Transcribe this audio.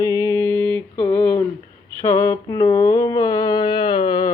কোন স্বপ্ন মায়া।